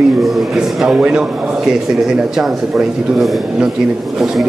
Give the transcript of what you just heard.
Pibes, de que está bueno que se les dé la chance por ahí institutos que no tienen posibilidad.